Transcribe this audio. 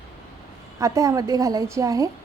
आता यामध्ये घालायची आहे.